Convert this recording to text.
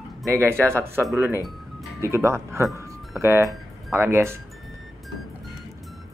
Nih guys ya, satu suap dulu nih. Dikit banget. Oke, makan guys.